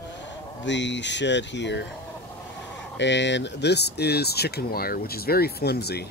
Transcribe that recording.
The shed here. And this is chicken wire, which is very flimsy.